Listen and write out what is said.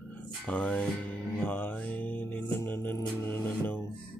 I'm highly no no no no no no no.